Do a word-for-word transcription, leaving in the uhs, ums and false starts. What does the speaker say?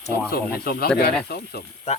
สมสมสมสองเทื่อเลยสมสม